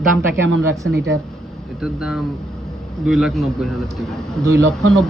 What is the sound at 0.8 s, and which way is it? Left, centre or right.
Speech, right.